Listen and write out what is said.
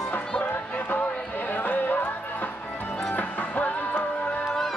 Working for a living. Working for a living.